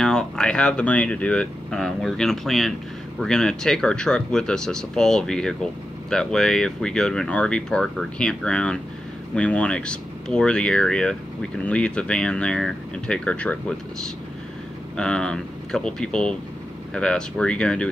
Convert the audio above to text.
Now, I have the money to do it. We're going to take our truck with us as a follow vehicle. That way, if we go to an RV park or a campground, we want to explore the area, we can leave the van there and take our truck with us. A couple people have asked, what are you going to do?